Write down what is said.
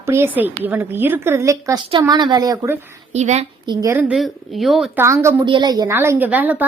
அப்படியே செய். இவனுக்கு இருக்கிறதுலே கஷ்டமான வேலையா கூட. இவன் இங்க இருந்து ஐயோ தாங்க முடியல, என்னால இங்க வேலை.